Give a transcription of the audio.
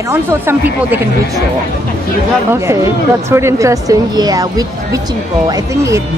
And also some people, they can wish for. Okay, that's really interesting. Yeah, wishing for. I think it.